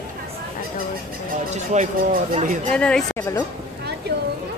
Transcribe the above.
Just wait for the lead. No, it's have a look.